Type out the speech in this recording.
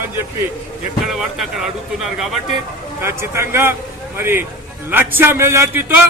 అని చెప్పి ఎక్కడ పడితే అక్కడ అడుగుతున్నారు. కాబట్టి ఖచ్చితంగా మరి 1,00,000 మెజార్టీతో.